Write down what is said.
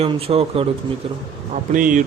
કેમ છો ખેડૂત મિત્રો? આપણી.